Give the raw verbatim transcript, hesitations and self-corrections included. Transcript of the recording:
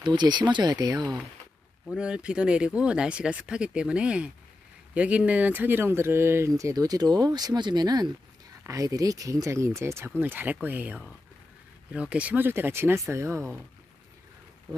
노지에 심어줘야 돼요. 오늘 비도 내리고 날씨가 습하기 때문에 여기 있는 천일홍들을 이제 노지로 심어주면은 아이들이 굉장히 이제 적응을 잘할 거예요. 이렇게 심어줄 때가 지났어요.